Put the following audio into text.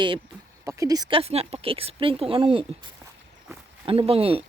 Paki-discuss nga, paki-explain kung ano bang.